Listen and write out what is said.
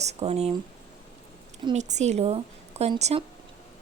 మిక్సీలో కొంచెం.